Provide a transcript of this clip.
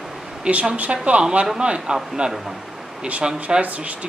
এ সংসার তো আমারও নয়, আপনারও নয়। এ সংসার সৃষ্টি।